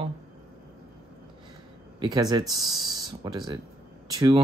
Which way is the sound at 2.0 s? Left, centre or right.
Centre.